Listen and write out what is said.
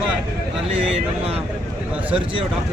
ಅಲ್ಲಿ ನಮ್ಮ ಸರ್ಜಿ ಡಾಕ್ಟರ್.